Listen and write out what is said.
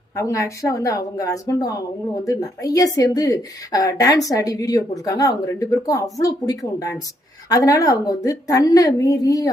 அவங்க ஆக்சுவலாக வந்து அவங்க ஹஸ்பண்டும் அவங்களும் வந்து நிறைய சேர்ந்து டான்ஸ் ஆடி வீடியோ போட்டிருக்காங்க. அவங்க ரெண்டு பேருக்கும் அவ்வளோ பிடிக்கும் டான்ஸ். அதனால அவங்க வந்து தன்னை மீறி.